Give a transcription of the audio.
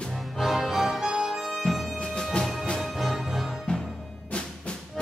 (no speech)